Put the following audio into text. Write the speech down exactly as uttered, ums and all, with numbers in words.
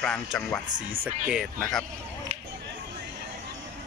กลางจังหวัดศรีสะเกษนะครับ